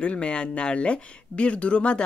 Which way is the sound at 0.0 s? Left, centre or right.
Left.